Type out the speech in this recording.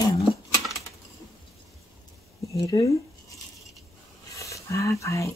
얘를